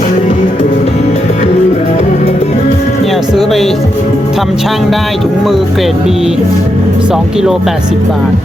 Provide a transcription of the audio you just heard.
เนี่ยซื้อไป ทำช่างได้ถุงมือเกรด B 2กิโล80 บาท